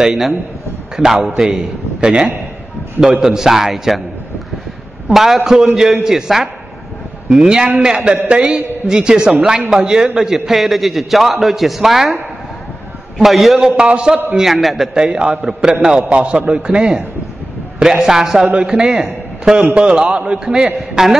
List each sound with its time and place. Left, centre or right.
0.0 s a man's voice: centre
5.1 s a man's voice: centre
13.2 s a man's voice: centre
13.7 s a man's voice: right
14.3 s a man's voice: centre
15.0 s a man's voice: centre
16.1 s a man's voice: right